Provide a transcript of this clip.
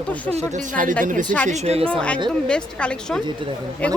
কত সুন্দর ডিজাইন দেখেন, শাড়ির জন্য একদম বেস্ট কালেকশন।